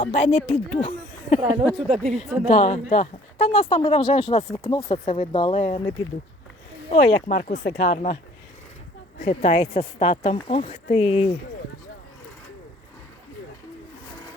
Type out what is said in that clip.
Бе не піду. Правильно, отсюда дивіться на неї. Да. Та в нас там, ми там вже, що у нас вікно все це видно, але не піду. Ой, як Маркусик гарно хитається з татом. Ох ти.